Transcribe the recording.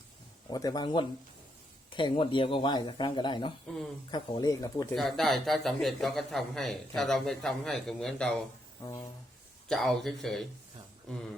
โอ้แต่ว่างวดแค่งวดเดียวก็ไหว้สักครั้งก็ได้เนาะ อืม ค่าขอเลขนะพูดถึง ก็ได้ถ้าสำเร็จเราก็ทำให้ ถ้าเราไม่ทำให้ก็เหมือนเรา อ๋อ จะเอาเฉย ครับ ๆอืม